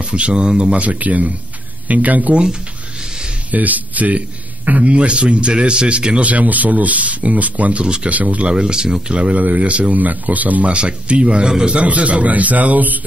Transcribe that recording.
Funcionando más aquí en Cancún. Nuestro interés es que no seamos solo unos cuantos los que hacemos la vela, sino que la vela debería ser una cosa más activa. Bueno, pero están ustedes organizados.